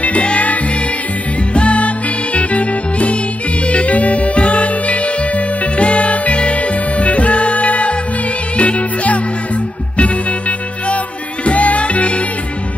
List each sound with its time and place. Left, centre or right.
0.0 s music: left
11.4 s music: left